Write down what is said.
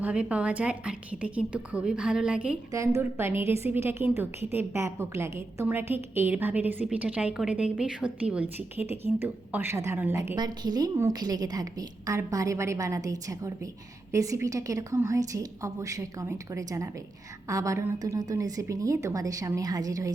ভাবে পাওয়া যায় আর খেতে কিন্তু খুবই ভালো লাগে। তন্দুর পনির রেসিপিটা কিন্তু খেতে ব্যাপক লাগে। তোমরা ঠিক এরভাবে রেসিপিটা ট্রাই করে দেখবে, সত্যি বলছি খেতে কিন্তু অসাধারণ লাগে। একবার খেলে মুখে লেগে থাকবে আর বারে বারে বানাতে ইচ্ছা করবে। রেসিপিটা কীরকম হয়েছে অবশ্যই কমেন্ট করে জানাবে। আবারও নতুন নতুন রেসিপি নিয়ে তোমাদের সামনে হাজির হয়ে।